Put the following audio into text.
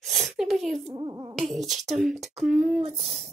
Najbardziej wbić tam tak mocno.